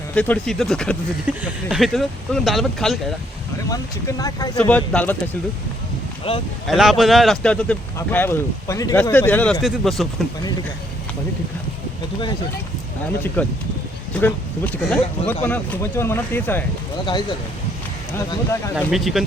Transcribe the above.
ते थोडीशी इज्जत करतो तुझी. आम्ही तू दाल भात खाल काय? अरे, मला चिकन नाही खायचं. सोबत दाल भात खाशील तू? मला याला आपण ना रस्त्यावर ते खाया बसू. पनीर टिक्का. रस्त्यात याला रस्त्यातच बसू आपण. पनीर टिक्का. पनीर टिक्का. तू काय खाशील? आम्ही चिकन, चिकन सोबत चिकन ना. सोबत पण, सोबतच्या मनात तेच आहे. मला काही झालं. हा, सोबत आहे काय? नाही, मी चिकन.